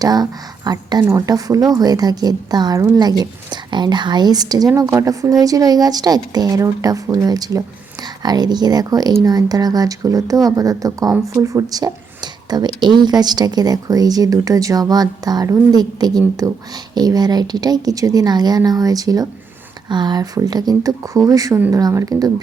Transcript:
8টা 9টা ফুলও হয়ে থাকে, দারুণ লাগে। অ্যান্ড হাইয়েস্ট যেন কটা ফুল হয়েছিল ওই গাছটায়, 13টা ফুল হয়েছিল। আর এদিকে দেখো এই নয়নতারা গাছগুলোতেও আপাতত কম ফুল ফুটছে, তবে এই গাছটাকে দেখো, এই যে দুটো জবা, দারুণ দেখতে কিন্তু। এই ভ্যারাইটিটাই কিছুদিন আগে আনা হয়েছিল, আর ফুলটা কিন্তু খুবই সুন্দর, আমার কিন্তু।